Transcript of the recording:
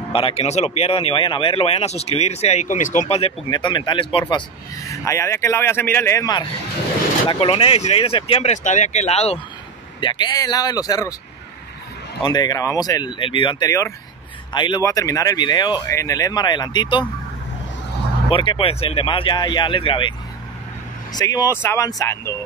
Para que no se lo pierdan y vayan a verlo, vayan a suscribirse ahí con mis compas de Pugnetas Mentales, porfas. Allá de aquel lado ya se mira el Edmar. La colonia 16 de septiembre está de aquel lado. De aquel lado de los cerros, donde grabamos el video anterior. Ahí les voy a terminar el video en el Edmar adelantito, porque pues el demás ya les grabé. Seguimos avanzando.